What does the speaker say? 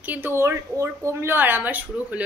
কিন্তু ওর কমলো আর আমার শুরু হলো।